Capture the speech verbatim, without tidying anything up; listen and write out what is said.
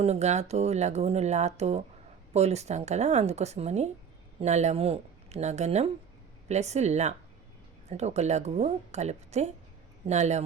గాతో లఘువును లాతో పోలుస్తాం కదా, అందుకోసమని నలము, నగనం ప్లస్ లా అంటే ఒక లఘువు కలిపితే నలము.